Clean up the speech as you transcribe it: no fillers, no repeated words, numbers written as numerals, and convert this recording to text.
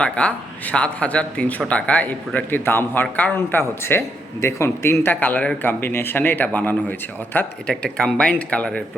টাকা, 7300 টাকা এই প্রোডাক্টটির দাম হওয়ার কারণটা হচ্ছে, দেখুন তিনটা কালারের কম্বিনেশনে এটা বানানো হয়েছে, অর্থাৎ এটা একটা কম্বাইন্ড কালারের।